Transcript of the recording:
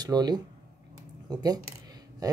Slowly. Okay.